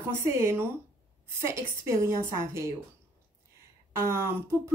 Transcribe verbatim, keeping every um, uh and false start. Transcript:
Konseye nou, fè eksperyans avè yo. Um, pou.